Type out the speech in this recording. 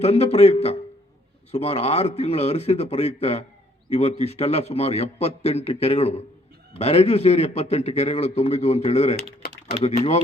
ತಂದ ಪ್ರಯುಕ್ತ ಸುಮಾರು 6 ತಿಂಗಳು ಹರಿಸಿದ ಪ್ರಯುಕ್ತ ಇವತ್ತು ಇಷ್ಟೆಲ್ಲ ಸುಮಾರು 78 ಕೆರೆಗಳು, ಬ್ಯಾರೇಜು ಸೇರಿ 78 ಕೆರೆಗಳು ತುಂಬಿದ್ವು ಅಂತ ಹೇಳಿದ್ರೆ ಅದು ನಿಜವಾಗ್ಲೂ.